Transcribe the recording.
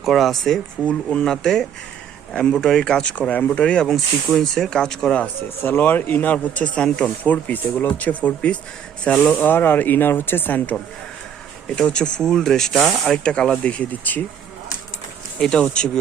করা আছে, ফুল ওড়নাতে এমব্রয়ডারি কাজ করা, এমব্রয়ডারি এবং সিকোয়েন্সের কাজ করা আছে। সালোয়ার ইনার হচ্ছে স্যান্টন, 4 পিস। এগুলো হচ্ছে 4 পিস, সালোয়ার আর ইনার হচ্ছে স্যান্টন। এটা হচ্ছে ফুল ড্রেসটা। আরেকটা কালার দেখিয়ে দিচ্ছি। এটা হচ্ছে।